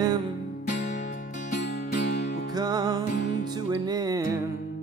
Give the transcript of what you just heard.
Will come to an end.